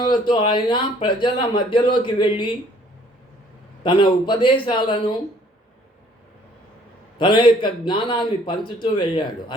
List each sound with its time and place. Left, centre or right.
0.0 s speech: centre
3.8 s speech: centre
7.2 s speech: centre